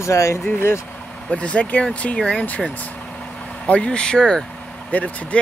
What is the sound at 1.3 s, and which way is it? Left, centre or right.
Speech, centre.